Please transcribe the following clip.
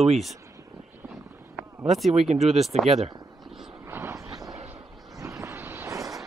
Louise. Let's see if we can do this together.